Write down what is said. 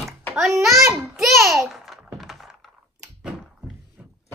Or not this.